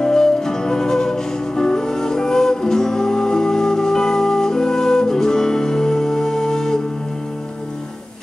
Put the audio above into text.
(no speech)